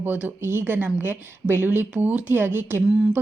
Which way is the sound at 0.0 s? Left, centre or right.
Right.